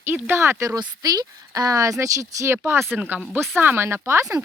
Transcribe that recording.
І дати рости, значить, пасинкам, бо саме на пасинках.